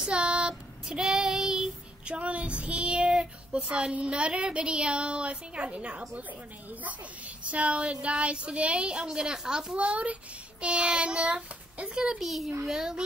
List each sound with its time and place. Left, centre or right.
0.0 s child singing: centre
2.6 s a child's voice: centre
12.2 s a child's voice: centre